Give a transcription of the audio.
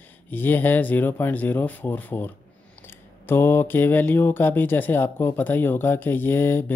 ये है 0.044। तो के वैल्यू का भी जैसे आपको पता ही होगा कि ये।